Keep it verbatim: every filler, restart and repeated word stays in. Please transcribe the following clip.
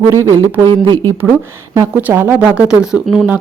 ఊరి వెళ్ళిపోయింది. ఇప్పుడు నాకు చాలా బాగా తెలుసు నువ్వు నాకు.